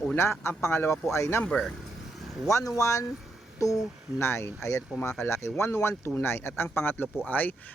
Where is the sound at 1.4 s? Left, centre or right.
Centre.